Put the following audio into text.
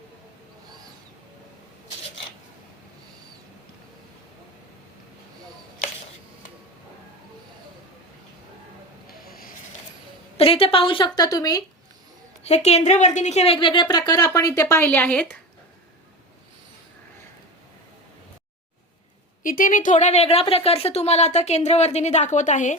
तर इथे पाहू शकता तुम्ही, हे केंद्रवर्धिनीचे वेगवेगळे प्रकार आपण इथे पाहिले आहेत. इथे मी थोडा वेगळा प्रकारचं तुम्हाला आता केंद्रवर्धिनी दाखवत आहे.